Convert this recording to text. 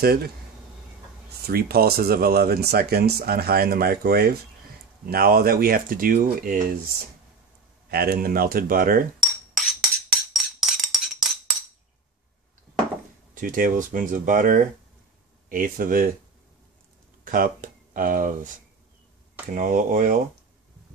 3 pulses of 11 seconds on high in the microwave. Now all that we have to do is add in the melted butter. 2 tablespoons of butter, 1/8 of a cup of canola oil.